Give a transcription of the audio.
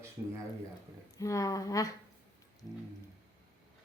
લક્ષ્મી આવી આપણે. હા. હમ.